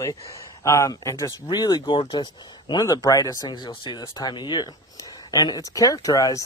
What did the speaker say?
And just really gorgeous. One of the brightest things you'll see this time of year. And it's characterized.